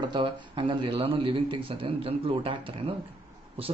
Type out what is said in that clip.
ಹಂಗಂದ್ರೆ ಎಲ್ಲಾನು living things ಅಂತ ಜನಗಳು ಊಟ ಹಾಕ್ತಾರೆ ಏನೋ ಅದಕ್ಕೆ. ಉಸಿರು.